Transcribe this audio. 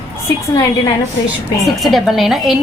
699 free shipping. 699.